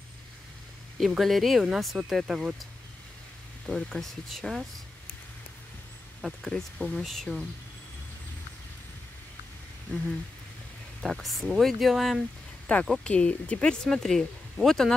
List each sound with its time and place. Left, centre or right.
0.9 s speech: centre
3.6 s speech: centre
6.2 s speech: centre
11.0 s speech: centre
12.7 s speech: centre